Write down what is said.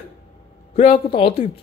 그래갖고 또 어떻게.